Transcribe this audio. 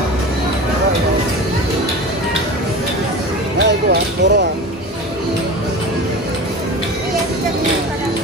Nah, iku ah, loro ah.